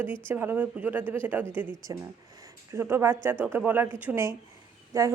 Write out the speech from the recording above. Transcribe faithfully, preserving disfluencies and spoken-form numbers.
দিচ্ছে, ভালোভাবে পুজোটা দেবে সেটাও দিতে দিচ্ছে না। ছোটো বাচ্চা তো ওকে বলার কিছু নেই। যাই হোক।